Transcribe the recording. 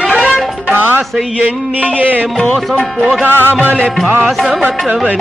காசை எண்ணியே மோசம் போகாமலே பாசமற்றவன்.